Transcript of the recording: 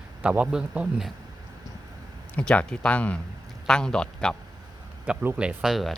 แต่ว่าเบื้องต้นเนี่ย จากที่ตั้ง dot กับลูกเลเซอร์